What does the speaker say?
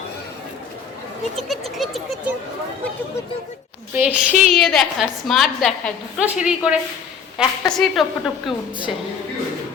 বেশি ইয়ে দেখা, স্মার্ট দেখায়, দুটো সিঁড়ি করে একটা সিঁড়ি টপকে টপকে উঠছে।